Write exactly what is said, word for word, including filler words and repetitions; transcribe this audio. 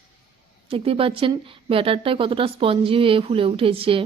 দেখতেই পাচ্ছেন ব্যাটারটাই কতটা স্পঞ্জি হয়ে ফুলে উঠেছে।